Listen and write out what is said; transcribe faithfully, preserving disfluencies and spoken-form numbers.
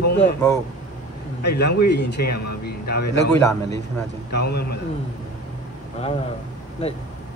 မဟုတ် အဲ့ language အရင်ချိန်ရမှာပြီးဒါပဲ လက်ကွေးလာမယ်လေခဏချင်း တောင်းမယ်မလား อืมအာလိုက်။